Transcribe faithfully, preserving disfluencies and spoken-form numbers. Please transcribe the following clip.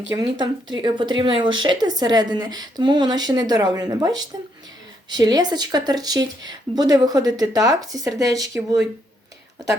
Мені там потрібно його шити зсередини, тому воно ще не дороблене, бачите? Ще лесочка торчить. Буде виходити так, ці сердечки будуть отак.